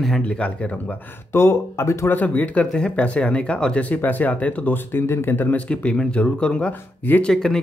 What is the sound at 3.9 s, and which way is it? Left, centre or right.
Speech, left.